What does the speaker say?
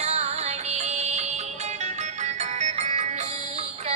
నీ.